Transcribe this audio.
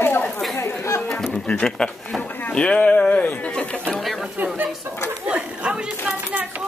Yay! Don't ever throw an ace off. What? I was just matching that.